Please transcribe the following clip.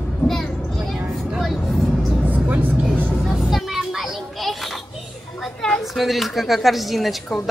Да. Воняет, да? Скользкий. Скользкий. Самая маленькая. Вот так. Смотрите, какая корзиночка у